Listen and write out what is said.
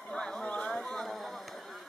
No.